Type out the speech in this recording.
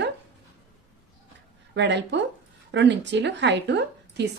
వెడల్పు 2 ఇంచీలు హైటు తీసుకు.